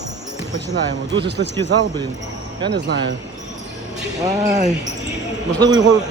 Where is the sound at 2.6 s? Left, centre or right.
Right.